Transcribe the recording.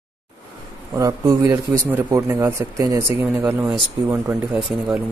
और आप two wheeler की भी इसमें रिपोर्ट निकाल सकते हैं, जैसे कि मैं निकालूँ SP 125 की निकालूँगा।